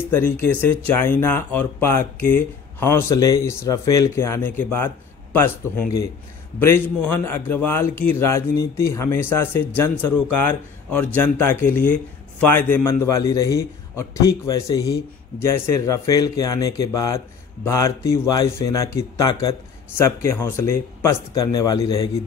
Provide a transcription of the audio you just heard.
तरीके से चाइना और पाक के हौसले इस राफेल के आने के बाद पस्त होंगे। बृजमोहन अग्रवाल की राजनीति हमेशा से जन सरोकार और जनता के लिए फायदेमंद वाली रही और ठीक वैसे ही जैसे राफेल के आने के बाद भारतीय वायुसेना की ताकत सबके हौसले पस्त करने वाली रहेगी।